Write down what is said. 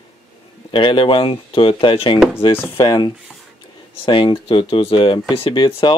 Relevant to attaching this fan thing to the PCB itself.